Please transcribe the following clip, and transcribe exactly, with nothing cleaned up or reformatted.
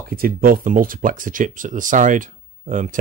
Socketed both the multiplexer chips at the side, um,